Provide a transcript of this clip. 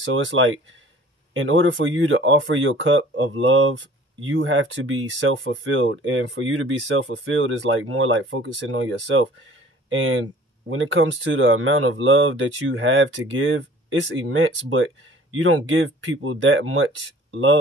So it's like, in order for you to offer your cup of love, you have to be self-fulfilled. And for you to be self-fulfilled is like more like focusing on yourself. And when it comes to the amount of love that you have to give, it's immense, but you don't give people that much love.